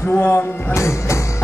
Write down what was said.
Tluang a ni.